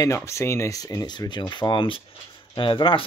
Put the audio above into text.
May not have seen this in its original forms. There are